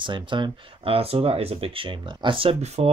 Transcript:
Same time. So that is a big shame there. I said before